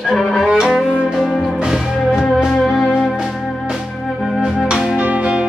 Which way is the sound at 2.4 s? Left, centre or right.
Centre.